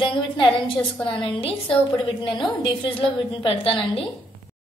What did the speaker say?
విధంగా వీటిని అరేంజ్ చేసుకున్నానండి. సో ఇప్పుడు వీటిని నేను డీప్ ఫ్రిడ్జ్లో వీటిని పెడతానండి.